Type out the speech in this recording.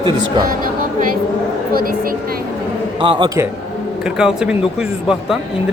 To describe. Normal price 46,900. Aa, okay. 46.900 baht'tan indirim.